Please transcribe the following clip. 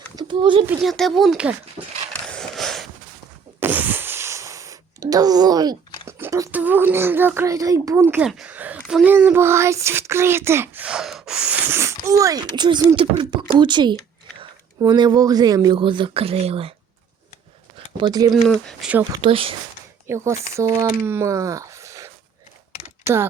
Допоможи підняти бункер. Давай. Просто вогнем закрий той бункер. Вони намагаються відкрити. Ой, щось він тепер пекучий. Вони вогнем його закрили. Потрібно, щоб хтось його зламав. Так.